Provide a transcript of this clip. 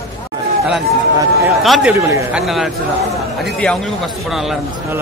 நல்லா இருந்துச்சு. கார்த்தி எப்படி பண்ணிருக்காரு? நல்லா இருந்துச்சு. அதித்தி அவங்களுக்கும் ஃபர்ஸ்ட் படம் நல்லா இருந்துச்சு.